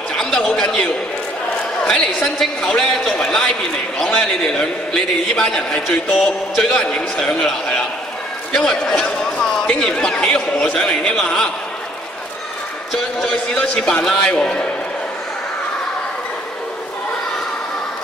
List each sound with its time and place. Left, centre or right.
0.2 s a man's voice: centre
1.9 s a man's voice: centre
12.9 s a man's voice: centre